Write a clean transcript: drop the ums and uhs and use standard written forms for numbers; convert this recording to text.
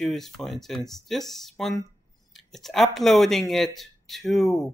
Choose, for instance, this one. It's uploading it to